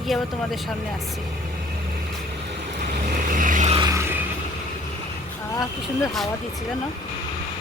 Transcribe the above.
গিয়ে আবার তোমাদের সামনে আসছি। কি সুন্দর হাওয়া দিচ্ছে জানো।